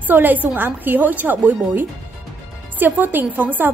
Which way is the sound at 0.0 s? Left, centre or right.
Right.